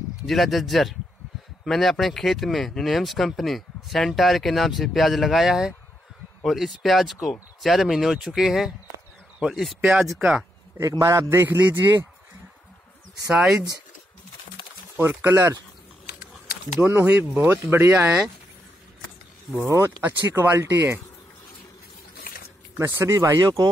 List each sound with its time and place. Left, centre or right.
0.3 s speech: centre
10.8 s speech: right
15.0 s speech: right
16.8 s speech: right
19.6 s speech: right
22.8 s speech: right